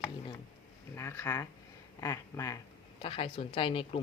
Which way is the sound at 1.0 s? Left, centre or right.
Centre.